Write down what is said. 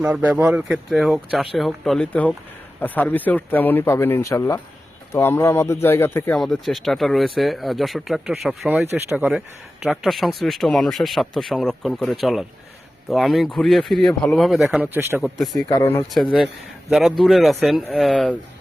আপনার ব্যবহারের ক্ষেত্রে হোক, চাষে হোক, টলিতে হোক, সার্ভিসেও তেমনই পাবেন ইনশাল্লাহ। তো আমরা আমাদের জায়গা থেকে আমাদের চেষ্টাটা রয়েছে, যশোর ট্রাক্টর সবসময় চেষ্টা করে ট্রাক্টর সংশ্লিষ্ট মানুষের স্বার্থ সংরক্ষণ করে চলার। তো আমি ঘুরিয়ে ফিরিয়ে ভালোভাবে দেখানোর চেষ্টা করতেছি, কারণ হচ্ছে যে যারা দূরের আছেন।